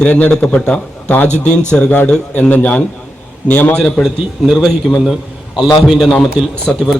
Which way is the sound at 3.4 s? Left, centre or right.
Left.